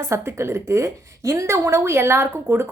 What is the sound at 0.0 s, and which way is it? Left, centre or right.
A woman's voice, right.